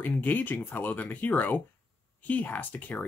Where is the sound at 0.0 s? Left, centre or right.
Left.